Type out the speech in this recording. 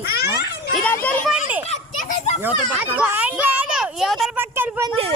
ఇది అటు వెళ్ళిపోయింది. కాయిన్ లేదు, యువతల పక్క వెళ్ళిపోయింది.